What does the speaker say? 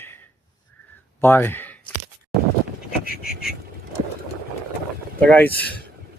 Bye. तर guys.